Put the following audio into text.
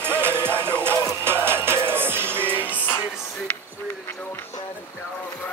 Hey, I know all about that. See me in your city, city pretty, know I'm shining down right.